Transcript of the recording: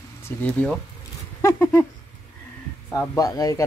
Si Bibi oh. Saba kay.